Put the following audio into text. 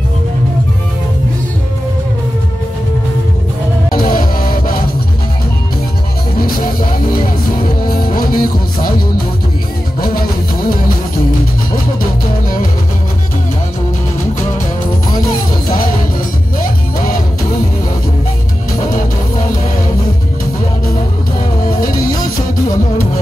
Wọ́n ní kò sáyé lókè, bọ́lá ìfún lókè, ó gbọ́dọ̀ tọ́lẹ̀ ìyanu lórúkọ rẹ̀. Wọ́n ní kò sáyé lókè, bọ́lá ìfún lókè, ó gbọ́dọ̀ tọ́lẹ̀ ìyanu lórúkọ rẹ̀. Ènìyàn ṣe bí Ọlọ́run.